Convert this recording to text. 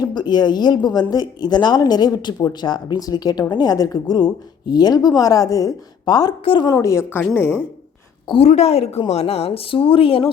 இயல்பு வந்து இதனால் நிறைவேற்று போச்சா அப்படின்னு சொல்லி கேட்ட உடனே அதற்கு குரு, இயல்பு மாறாது, பார்க்கிறவனுடைய கண்ணு குருடாக இருக்குமானால் சூரியனும்